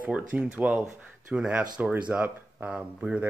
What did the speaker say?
1412, 2.5 stories up. We were there.